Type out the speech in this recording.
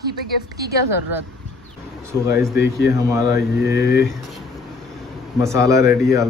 पे गिफ्ट की क्या ज़रूरत। सो गाइस देखिए हमारा ये मसाला रेडी है।